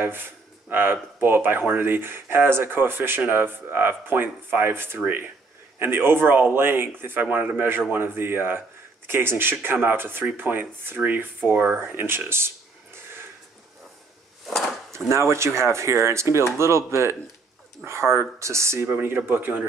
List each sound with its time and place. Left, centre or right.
0.0 s speech: right
7.9 s speech: right
15.0 s speech: right
18.9 s speech: right